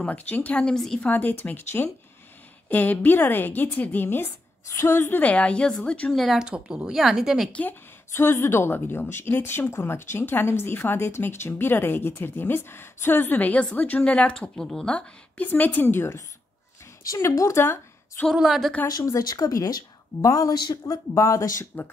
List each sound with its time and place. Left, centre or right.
0.0 s speech: left
4.6 s speech: left
5.2 s speech: centre
6.1 s a woman's voice: centre
6.4 s speech: centre
8.1 s speech: left; by 15.0 s centre
15.0 s a woman's voice: centre
18.3 s a woman's voice: centre
19.2 s speech: left